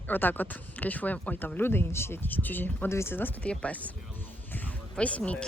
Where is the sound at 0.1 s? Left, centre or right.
Centre.